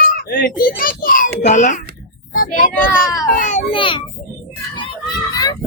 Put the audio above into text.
कुठं आला?